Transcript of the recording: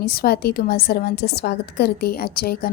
मी स्वाती तुम्हा सर्वांचं स्वागत करते आजच्या एका.